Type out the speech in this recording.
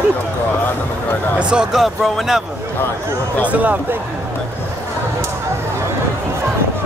It's all good, bro. Whenever. All right, cool. Peace and love. Thank you.